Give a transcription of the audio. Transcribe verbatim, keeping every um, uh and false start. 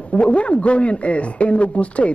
Where I'm going is in Ogun State.